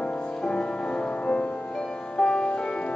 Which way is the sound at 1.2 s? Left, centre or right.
Left.